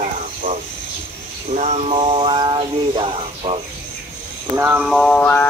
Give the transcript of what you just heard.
Phật. Nam mô A Di Đà Phật. Nam mô A.